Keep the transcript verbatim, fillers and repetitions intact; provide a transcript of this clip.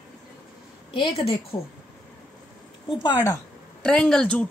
एक देखो Uppada triangle jute.